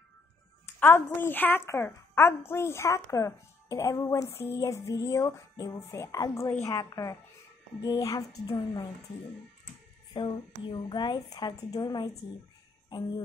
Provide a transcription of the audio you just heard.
Ugly hacker, ugly hacker. If everyone sees this video, they will say ugly hacker. They have to join my team. So you guys have to join my team and you.